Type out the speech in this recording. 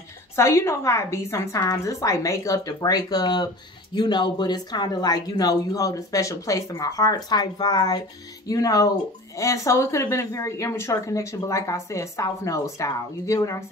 So you know how it be sometimes. It's like make up to break up, you know, but it's kind of like, you know, you hold a special place in my heart type vibe, you know. And so it could have been a very immature connection, but like I said, South Node style. You get what I'm saying?